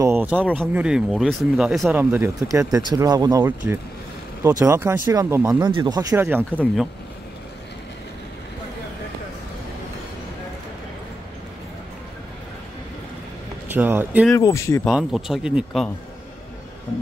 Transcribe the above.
또 잡을 확률이 모르겠습니다. 이 사람들이 어떻게 대처를 하고 나올지, 또 정확한 시간도 맞는지도 확실하지 않거든요. 자, 7시 반 도착이니까.